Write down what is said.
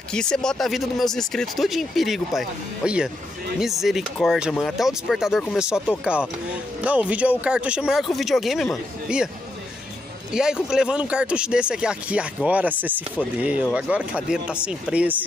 Aqui você bota a vida dos meus inscritos tudo em perigo, pai. Olha, misericórdia, mano. Até o despertador começou a tocar, ó. Não, o cartucho é maior que o videogame, mano. Ia. E aí, levando um cartucho desse aqui, agora você se fodeu. Agora cadê? Tá sem preço.